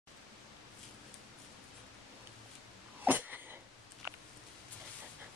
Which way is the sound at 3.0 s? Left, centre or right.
Centre.